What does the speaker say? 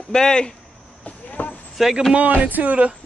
Babe, say good morning to the